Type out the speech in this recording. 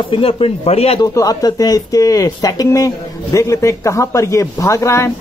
Fingerprint बढ़िया है दोस्तों। अब चलते हैं इसके सेटिंग में, देख लेते हैं कहां पर ये भाग रहा है।